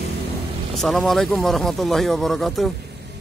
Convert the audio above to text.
Assalamualaikum warahmatullahi wabarakatuh.